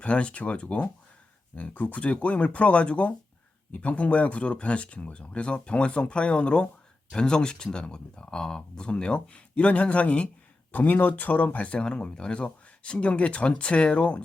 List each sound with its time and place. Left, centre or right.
0.0 s speech: left